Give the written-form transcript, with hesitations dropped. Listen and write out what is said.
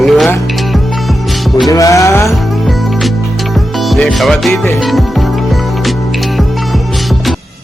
পূর্ণিমা, পূর্ণিমা, দে খাবার দিয়ে দে।